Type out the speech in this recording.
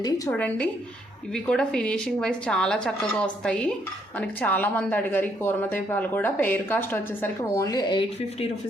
చూడండి, ఇవి కూడా ఫినిషింగ్ వైజ్ చాలా చక్కగా వస్తాయి. మనకి చాలా మంది అడిగారు ఈ కూర్మదీపాలు కూడా. పెయిర్ కాస్ట్ వచ్చేసరికి ఓన్లీ 850 రూపీస్.